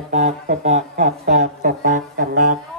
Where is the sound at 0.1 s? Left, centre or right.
Centre.